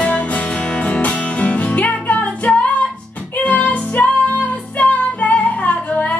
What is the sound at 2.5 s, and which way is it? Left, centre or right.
Music, centre.